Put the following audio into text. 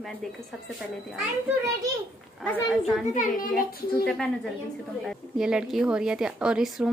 मैं देखो सबसे पहले तैयार। आसान भी रेडी है, जूते पहनो जल्दी से तुम। ये लड़की हो रही है और इस रूम।